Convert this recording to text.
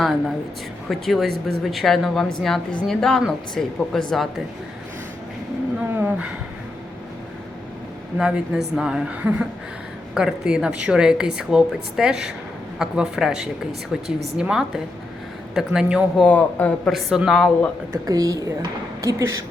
Навіть. Хотілося б, звичайно, вам зняти сніданок цей показати. Ну, навіть не знаю. Картина. Вчора якийсь хлопець теж, аквафреш якийсь хотів знімати. Так на нього персонал такий кіпіш.